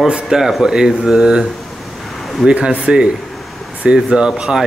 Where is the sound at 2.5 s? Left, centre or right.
Right.